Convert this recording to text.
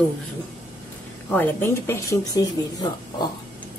Olha, bem de pertinho pra vocês verem, ó, ó.